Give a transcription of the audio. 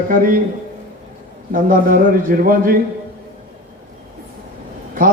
सहकारी नंदा नरहरी झिरवाळजी.